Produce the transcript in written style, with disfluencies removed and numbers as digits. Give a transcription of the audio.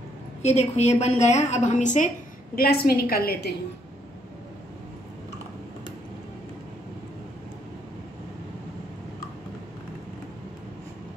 ये देखो, ये बन गया। अब हम इसे ग्लास में निकाल लेते हैं।